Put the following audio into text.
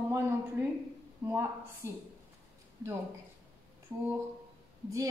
Moi non plus, moi si. Donc, pour dire